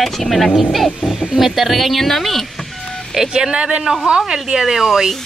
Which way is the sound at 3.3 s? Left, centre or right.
Right.